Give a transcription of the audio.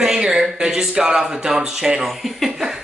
Banger! I just got off of Dom's channel.